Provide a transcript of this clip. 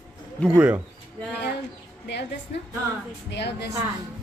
누구예요? The eldest, no? The eldest.